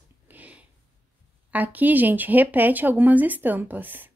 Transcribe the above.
Aqui, gente, repete algumas estampas.